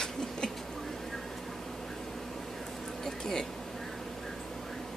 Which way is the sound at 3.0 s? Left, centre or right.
Centre.